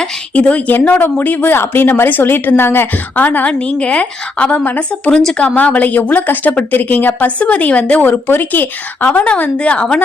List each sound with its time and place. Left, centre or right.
0.3 s a woman's voice: left
5.1 s a woman's voice: centre
5.5 s a woman's voice: left